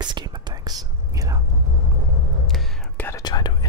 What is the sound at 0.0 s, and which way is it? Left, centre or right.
Whispering, centre.